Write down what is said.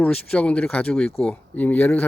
십자군들이 가지고 있고 이미 예루살렘.